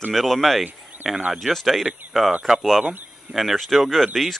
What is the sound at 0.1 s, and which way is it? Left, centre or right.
Speech, centre.